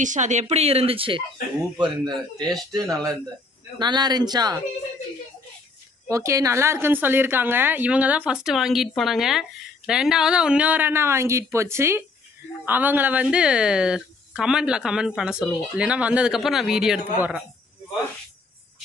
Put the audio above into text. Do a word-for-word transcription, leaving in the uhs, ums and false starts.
அது எப்படி இருந்துச்சு? சூப்பர். இந்த டேஸ்ட் நல்லா இருந்தது. நல்லா இருந்துச்சா? ஓகே, நல்லா இருக்குன்னு சொல்லியிருக்காங்க. இவங்க தான் ஃபர்ஸ்ட் வாங்கிட்டு போனாங்க. ரெண்டாவது இன்னொரு அண்ணா வாங்கிட்டு போச்சு. அவங்கள வந்து கமெண்ட்ல கமெண்ட் பண்ண சொல்லுவோம். இல்லைன்னா வந்ததுக்கப்புறம் நான் வீடியோ எடுத்து போடுறேன்.